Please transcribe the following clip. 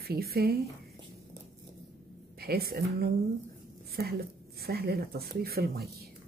خفيفة بحيث انه سهلة لتصريف المي.